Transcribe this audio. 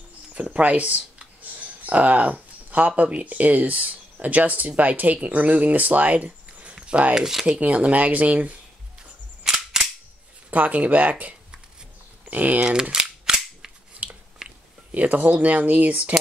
For the price, Hopup is adjusted by removing the slide, by taking out the magazine, cocking it back, and you have to hold down these